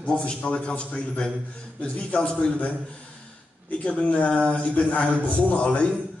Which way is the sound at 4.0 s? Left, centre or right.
Left.